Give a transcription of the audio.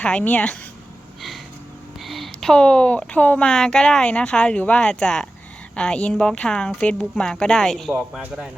ขายเมีย โทรมาก็ได้นะคะ หรือว่าจะ inbox ทาง Facebook มาก็ได้ inbox มาก็ได้นะ.